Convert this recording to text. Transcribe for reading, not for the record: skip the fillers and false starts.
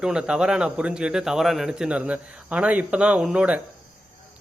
உன்னை தவறாக நான் புரிஞ்சுக்கிட்டு தவறாக நினச்சின்னு இருந்தேன். ஆனால் இப்போ தான் உன்னோட